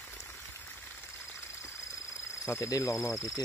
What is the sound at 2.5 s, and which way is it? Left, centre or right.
Speech, left.